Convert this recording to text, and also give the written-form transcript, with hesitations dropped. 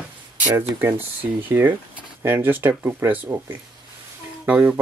as you can see here, and just have to press OK. Now your